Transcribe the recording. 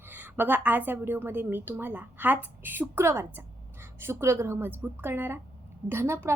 बघा, आज या व्हिडिओमध्ये मी तुम्हाला हाच शुक्रवारचा शुक्रग्रह मजबूत करणारा, धनप्राप्ती.